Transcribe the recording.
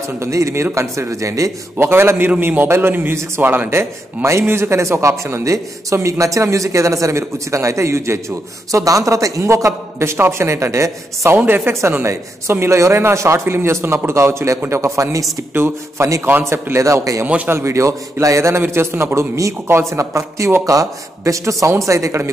ఉంటుంది. ఇది మీరు కన్సిడర్ చేయండి. ఒకవేళ మీరు మీ మొబైల్లోని మ్యూజిక్స్ వాడాలంటే my music అనేసి ఒక ఆప్షన్ ఉంది. సో మీకు నచ్చిన మ్యూజిక్ ఏదైనా సరే మీరు ఉచితంగా అయితే యూజ్ చేయొచ్చు. సో దాని తర్వాత ఇంకొక బెస్ట్ ఆప్షన్ ఏంటంటే సౌండ్ ఎఫెక్ట్స్ అని ఉన్నాయి. సో మీలో ఎవరైనా షార్ట్ ఫిల్మ్ చేస్తున్నప్పుడు కావచ్చు, లేకుంటే ఒక funny script, funny concept లేదా ఒక ఎమోషనల్ వీడియో ఇలా ఏదైనా మీరు చేస్తున్నప్పుడు మీకు కావాల్సిన ప్రతి ఒక్క బెస్ట్ సౌండ్స్ అయితే ఇక్కడ.